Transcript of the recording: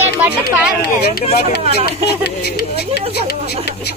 மட்டும் பாருங்க.